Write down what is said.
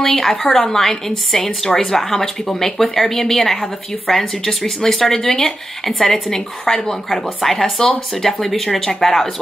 I've heard online insane stories about how much people make with Airbnb, and I have a few friends who just recently started doing it and said it's an incredible, incredible side hustle. So definitely be sure to check that out as well.